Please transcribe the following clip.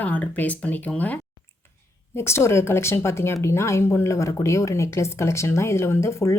Order place பண்ணிக்கோங்க. Next ஒரு collection பார்த்தீங்க அப்படின்னா ஐம்பொன்னில் வரக்கூடிய ஒரு நெக்லஸ் கலெக்ஷன் தான். இதில் வந்து ஃபுல்